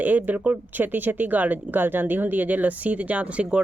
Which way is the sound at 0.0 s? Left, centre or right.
Right.